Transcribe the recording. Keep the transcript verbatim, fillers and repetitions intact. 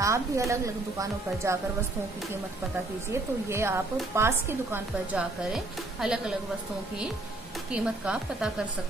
आप भी अलग अलग दुकानों पर जाकर वस्तुओं की कीमत पता कीजिए। तो ये आप पास की दुकान पर जाकर अलग अलग वस्तुओं की कीमत का पता कर सकते।